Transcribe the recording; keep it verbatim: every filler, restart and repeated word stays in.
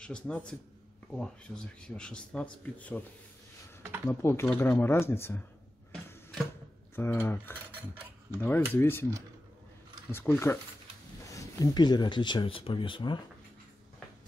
шестнадцать, о, все зафиксировал, шестнадцать пятьсот. На полкилограмма разница. Так, давай взвесим, насколько импеллеры отличаются по весу, а?